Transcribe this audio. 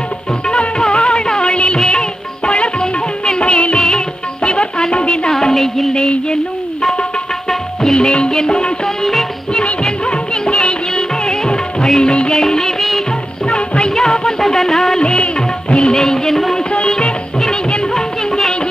நம் வாழ்நாளிலே வளர் பொங்கும் என் மேலே இவர் அன்பினாலே. இல்லை என்னும் இல்லை என்னும் சொல்லி இனி என்றும் இங்கே இல்லை. அள்ளி அள்ளி வீசும் நம் ஐயா வந்ததனாலே. இல்லை என்னும் சொல்லி இனி என்றும் இங்கே.